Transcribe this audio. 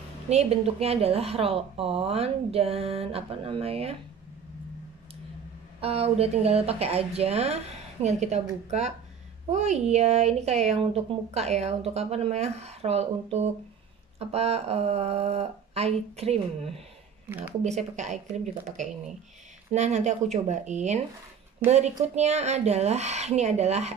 Ini bentuknya adalah roll on dan apa namanya, udah tinggal pakai aja, tinggal kita buka. Oh iya, ini kayak yang untuk muka ya, untuk apa namanya, roll untuk apa eye cream. Nah, aku biasanya pakai eye cream juga pakai ini. Nah, nanti aku cobain. Berikutnya adalah ini adalah